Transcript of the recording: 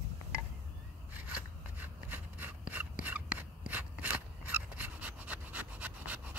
(no speech)